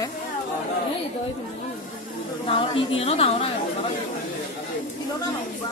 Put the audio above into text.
Dangor, iyeno dangor age.